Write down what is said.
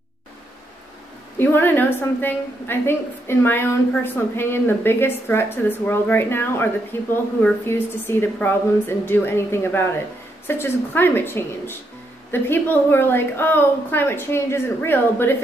You want to know something? I think, in my own personal opinion, the biggest threat to this world right now are the people who refuse to see the problems and do anything about it, such as climate change. The people who are like, oh, climate change isn't real, but if